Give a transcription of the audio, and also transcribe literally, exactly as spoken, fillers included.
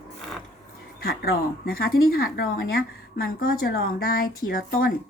ถาดรองนะคะ ที่นี่ถาดรองอันเนี้ยมันก็จะรองได้ทีละต้น